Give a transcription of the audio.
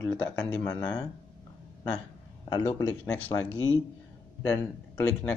Diletakkan di mana. Nah, lalu klik next lagi dan klik next.